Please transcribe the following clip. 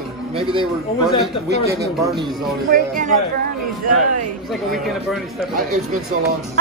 Maybe they were Or was that the first Weekend at movie? Bernie's on it. Weekend at Bernie's. Right. It was like a Weekend at Bernie's type of thing. It's been so long since.